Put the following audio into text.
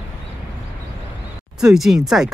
最近在。